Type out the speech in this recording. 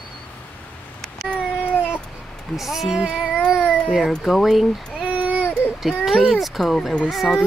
We see we are going to Cades Cove and we saw